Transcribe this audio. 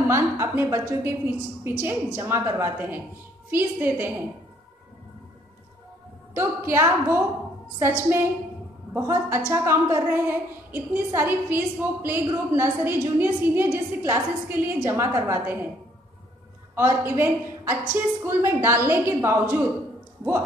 Month अपने बच्चों के पीछे जमा करवाते हैं, फीस देते हैं। तो क्या वो सच में बहुत अच्छा काम कर रहे हैं? इतनी सारी फीस वो play group, nursery, junior, senior जैसे क्लासेस के लिए जमा करवाते हैं और इवन अच्छे स्कूल में डालने के बावजूद वो।